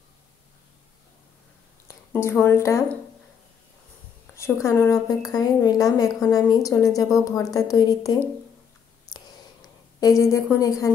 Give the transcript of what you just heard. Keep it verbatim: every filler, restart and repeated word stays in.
ঝোলটা শুকানোর অপেক্ষায় রইলাম। এখন আমি চলে যাব ভর্তা তৈরিতে। এই যে দেখুন, এখানে।